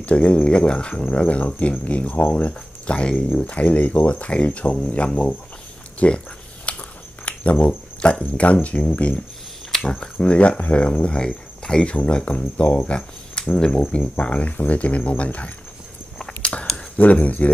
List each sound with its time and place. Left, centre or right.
0.0 s speech: left
5.9 s a sound: left
7.6 s speech: left
12.5 s speech: left
13.9 s speech: left
16.2 s a sound: centre
16.7 s speech: left